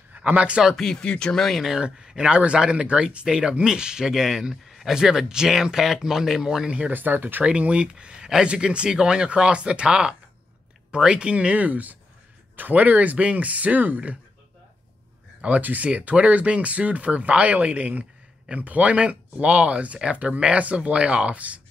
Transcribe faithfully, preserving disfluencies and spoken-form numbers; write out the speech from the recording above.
I'm X R P Future Millionaire, and I reside in the great state of Michigan, as we have a jam-packed Monday morning here to start the trading week. As you can see going across the top, breaking news, Twitter is being sued. I'll let you see it. Twitter is being sued for violating employment laws after massive layoffs.